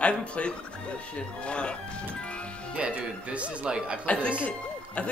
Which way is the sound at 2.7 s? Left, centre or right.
Right.